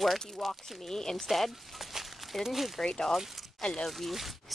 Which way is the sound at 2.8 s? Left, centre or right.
Centre.